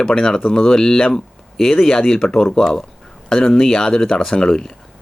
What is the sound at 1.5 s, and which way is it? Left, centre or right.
Speech, centre.